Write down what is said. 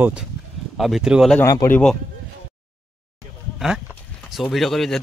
ବହୁତ। ଆଉ ଭିତରକୁ ଗଲେ ଜଣା ପଡ଼ିବ। ସବୁ ଭିଡ଼ିଓ କରିବି।